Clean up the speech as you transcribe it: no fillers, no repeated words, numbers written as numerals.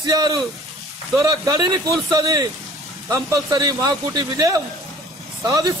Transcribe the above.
కేసీఆర్ దొర గడిని కూల్స్తుంది. కంపల్సరీ మాకూటి విజయం సాధిస్తుంది.